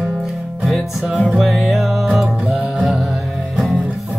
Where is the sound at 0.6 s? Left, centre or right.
Centre.